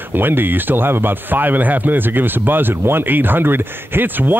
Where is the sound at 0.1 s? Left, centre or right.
Right.